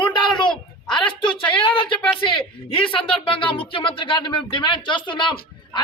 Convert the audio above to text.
గూండాలను arrest చేయాలని చెప్పేసి ఈ సందర్భంగా ముఖ్యమంత్రి గారిని మేము డిమాండ్ చేస్తున్నాం.